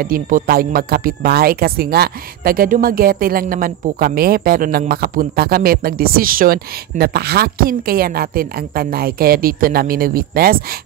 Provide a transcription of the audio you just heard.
Din po tayong magkapitbahay kasi nga taga Dumaguete lang naman po kami, pero nang makapunta kami at nagdesisyon na tahakin kaya natin ang Tanay. Kaya dito namin na-witness.